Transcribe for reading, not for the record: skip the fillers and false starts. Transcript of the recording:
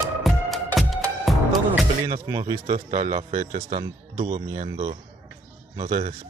Todos los felinos que hemos visto hasta la fecha están durmiendo. No se.